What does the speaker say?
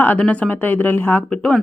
ಅದನ್ನು ಸಮೇತ ಇದರಲ್ಲಿ ಹಾಕಿಬಿಟ್ಟು ಒಂದು.